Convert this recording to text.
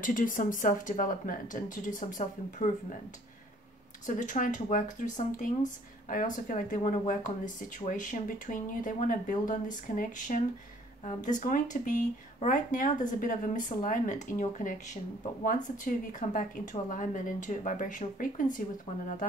to do some self-development and to do some self-improvement. So they're trying to work through some things. I also feel like they want to work on this situation between you. They want to build on this connection. There's going to be, right now, there's a bit of a misalignment in your connection. But once the two of you come back into alignment, into vibrational frequency with one another,